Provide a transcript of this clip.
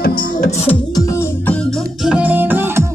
सोने की गुठी गले में।